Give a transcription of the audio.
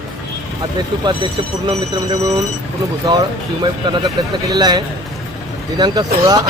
अध्यक्ष, उपाध्यक्ष, पूर्ण मित्रमंडळ मिळून पूर्ण भुसावळ शिवमय करण्याचा प्रयत्न केलेला आहे. दिनांक 16.